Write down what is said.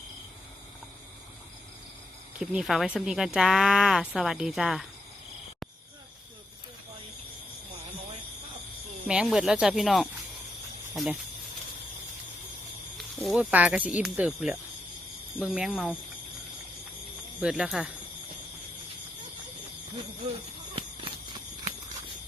คลิปนี้ฝากไว้ส่ำนี้ก่อนจ้า สวัสดีจ้า แมงเบิดแล้วจ้าพี่น้อง อันเนี้ย โอ้ย ปลากะสิอิ่มเติบเลย เบิ่งแมงเม่า เบิดแล้วค่ะ